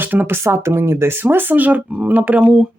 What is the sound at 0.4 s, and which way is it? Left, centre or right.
Speech, right.